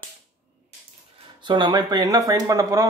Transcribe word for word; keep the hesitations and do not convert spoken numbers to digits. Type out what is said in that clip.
So நம்ம இப்போ என்ன ஃபைண்ட் பண்ண போகிறோம்?